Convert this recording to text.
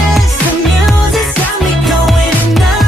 The music's got me going.